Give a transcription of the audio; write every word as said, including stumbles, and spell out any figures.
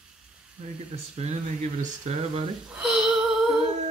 Let me get the spoon and then give it a stir, buddy.